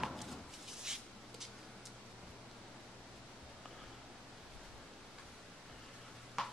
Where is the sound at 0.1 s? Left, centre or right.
Centre.